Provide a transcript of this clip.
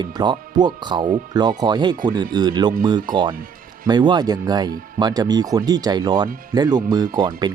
เพราะพวกเขารอคอยให้คนอื่นๆ ลงมือก่อน ไม่ว่ายังไงมันจะมีคนที่ใจร้อนและลงมือก่อนเป็น